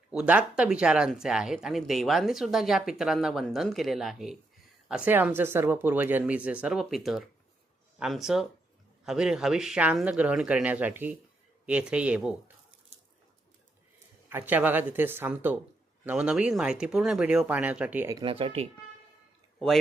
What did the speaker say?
उदात्त विचारांचे आहेत आणि देवांनीसुद्धा ज्या पितरांना वंदन केलेलं आहे असे आमचे सर्व पूर्वजन्मीचे सर्व पितर आमचं हविष्यान्न ग्रहण करण्यासाठी येथे येवोत. आजच्या भागात इथेच थांबतो. नवनवीन माहितीपूर्ण व्हिडिओ पाहण्यासाठी, ऐकण्यासाठी.